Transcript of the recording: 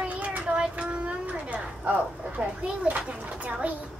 Here, so I can remember them. Oh, okay. Play with them, Joey.